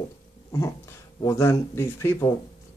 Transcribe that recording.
Well, then these people